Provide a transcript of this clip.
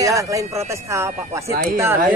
Ya, lain protes ka Pak wasit kita.